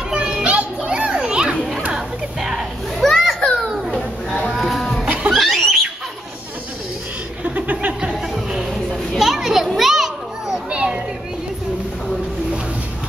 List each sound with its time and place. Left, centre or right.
0.1 s children playing: centre
1.9 s music: centre
3.3 s children playing: centre
4.6 s livestock: centre
5.0 s music: right
5.3 s a sound: centre
7.4 s a sound: right
8.0 s music: centre
8.7 s children playing: centre
10.7 s children playing: right